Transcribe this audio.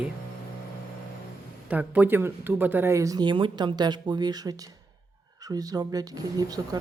Так, потім ту батарею знімуть, там теж повішать, щось зроблять, якийсь гіпсокартон.